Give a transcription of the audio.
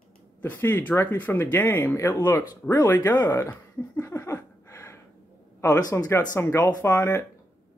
The feed directly from the game. It looks really good. Oh, this one's got some golf on it.